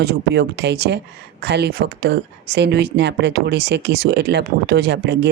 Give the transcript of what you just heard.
જ ઉપયોગ થાય છે. ખાલી ફક્ત સેન્ડવિચને આપણે થોડી શેકીશું એટલા પૂરતો જ આપણે ગેસ.